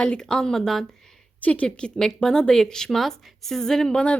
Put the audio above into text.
Almadan çekip gitmek bana da yakışmaz. Sizlerin bana